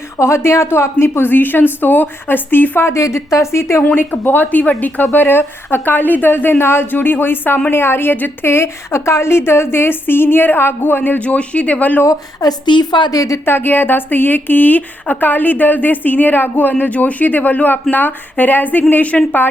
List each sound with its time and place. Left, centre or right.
0.2 s a woman's voice: left
2.8 s a woman's voice: left
3.9 s a woman's voice: left
8.4 s a woman's voice: left
11.2 s a woman's voice: left
13.4 s a woman's voice: left